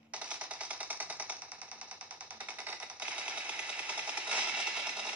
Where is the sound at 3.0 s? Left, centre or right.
Centre.